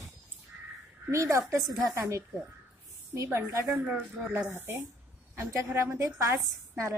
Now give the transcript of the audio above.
मी doctor सुधा कानेटकर. मी बंडगार्डन रोडला राहते. आमच्या घरामध्ये 5 नारळ.